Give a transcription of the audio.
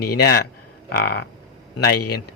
นี้เนี่ย ใน